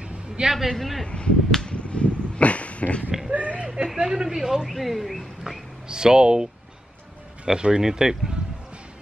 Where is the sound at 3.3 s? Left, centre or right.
Right.